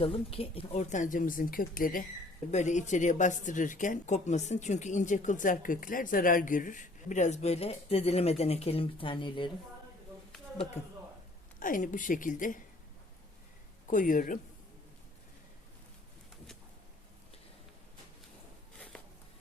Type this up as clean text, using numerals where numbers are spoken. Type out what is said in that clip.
Ki ortancamızın kökleri böyle içeriye bastırırken kopmasın. Çünkü ince kılcal kökler zarar görür. Biraz böyle zedelemeden ekelim bir taneleri. Bakın aynı bu şekilde koyuyorum.